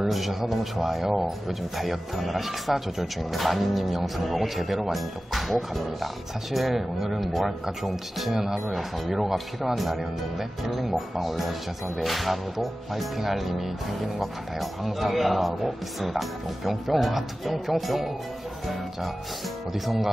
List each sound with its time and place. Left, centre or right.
0.0 s speech: centre